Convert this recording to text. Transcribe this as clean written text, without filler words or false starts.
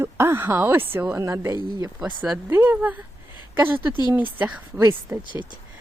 Ага, ось вона, де її посадила. Каже, тут їй місця вистачить.